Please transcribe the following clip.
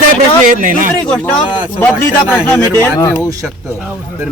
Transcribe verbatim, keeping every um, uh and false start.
प्रश्न येत नाही ना. दुसरी गोष्ट, बदलीचा प्रश्न मिटेल. मान्य होऊ शकतं तर.